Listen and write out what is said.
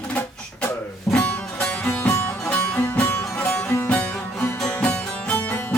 3, 2。